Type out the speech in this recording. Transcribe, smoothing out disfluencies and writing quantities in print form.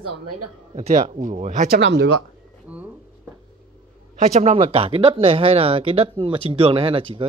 Rồi mấy đâu. Thế ạ? Ui dồi, 200 năm rồi ạ. Ừ. 200 năm là cả cái đất này hay là cái đất mà trình tường này hay là chỉ có?